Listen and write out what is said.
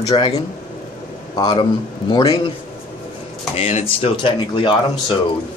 Dragon, autumn morning, and it's still technically autumn, so